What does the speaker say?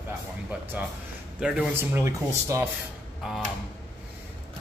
That one, but they're doing some really cool stuff.